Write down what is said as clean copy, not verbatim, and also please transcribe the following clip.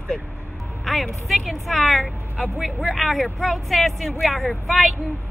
I am sick and tired of we're out here protesting, we're out here fighting.